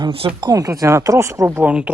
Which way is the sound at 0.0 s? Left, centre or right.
Right.